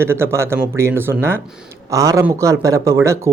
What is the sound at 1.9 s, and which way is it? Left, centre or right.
Speech, right.